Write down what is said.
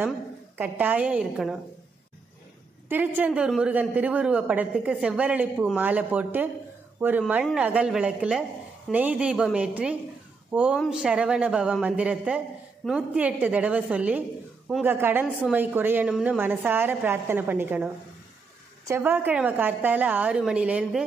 கட்டாயம் இருக்கணும். திருச்செந்தூர் முருகன் திருவுருவ படத்துக்கு செவ்வரளிப்பூ மாலை போட்டு ஒரு மண் அகல் விளக்கில் நெய் தீபம் ஏற்றி ஓம் சரவண பவ மந்திரத்தை 108 தடவை சொல்லி உங்கள் கடன் சுமை குறையணும்னு மனசார பிரார்த்தனை பண்ணிக்கணும். செவ்வாய்க்கிழமை கார்த்தால 6 மணிலேருந்து.